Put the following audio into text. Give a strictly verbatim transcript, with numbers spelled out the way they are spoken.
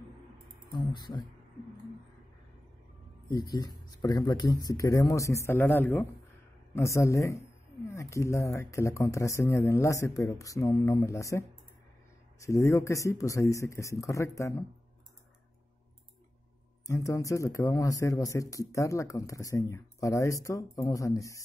Vamos a... Y aquí, por ejemplo aquí, si queremos instalar algo, nos sale aquí la, que la contraseña de enlace, pero pues no, no me la sé. Si le digo que sí, pues ahí dice que es incorrecta, ¿no? Entonces lo que vamos a hacer va a ser quitar la contraseña. Para esto vamos a necesitar